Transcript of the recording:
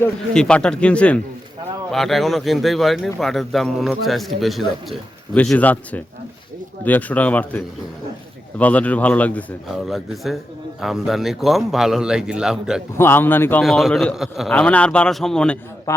কি পাট টাট কিনছেন? পাট এখনো কিনতেই পারিনি, পাটের দাম মনে হচ্ছে আজকে বেশি যাচ্ছে। বেশি যাচ্ছে, 200-100 টাকা বাড়তে। বাজারটা একটু ভালো লাগতেছে। ভালো লাগতেছে, আমদানি কম, ভালো লাগি লাভটা। আমদানি কম অলরেডি, আর মানে আর বাড়ার সম্ভব মানে।